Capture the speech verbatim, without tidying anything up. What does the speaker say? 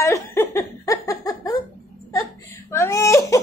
Mami!